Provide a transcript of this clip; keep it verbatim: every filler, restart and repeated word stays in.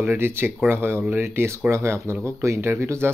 Already check কৰা হয়, already test কৰা হয় আপোনালোকক। তো ইণ্টাৰভিউটো জাষ্ট।